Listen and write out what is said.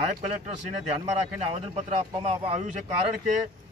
નાયબ કલેક્ટરશ્રીને ધ્યાનમાં રાખીને આવેદનપત્ર આપવામાં આવ્યું છે, કારણ કે